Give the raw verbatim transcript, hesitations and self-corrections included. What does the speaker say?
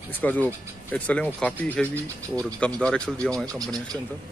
इसका जो एक्सल है वो काफ़ी हैवी और दमदार एक्सल दिया हुआ है कंपनी इसके अंदर।